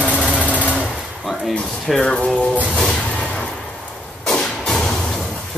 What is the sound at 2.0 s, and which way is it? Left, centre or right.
Speech, centre.